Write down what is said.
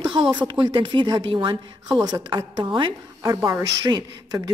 خلصت كل تنفيذها P1؟ خلصت at time 24، فبده.